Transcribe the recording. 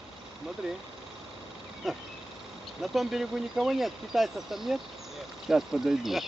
Смотри. На том берегу никого нет, китайцев там нет? Сейчас подойду.